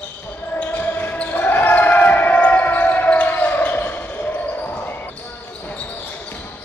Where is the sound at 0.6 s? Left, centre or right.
Left.